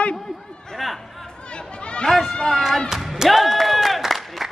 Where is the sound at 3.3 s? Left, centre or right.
Centre.